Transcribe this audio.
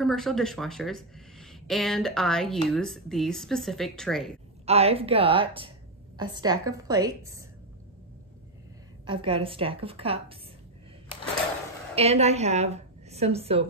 Commercial dishwashers, and I use these specific trays. I've got a stack of plates, I've got a stack of cups, and I have some silver.